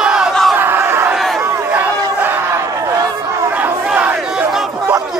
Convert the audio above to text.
Fuck you.